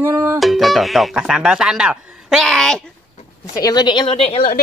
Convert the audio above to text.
Tuh, tuh, tuh, kasambal-sambal. Hei. Ilu di, ilu di, ilu di.